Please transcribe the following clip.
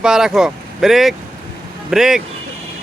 পা রাখো, break break.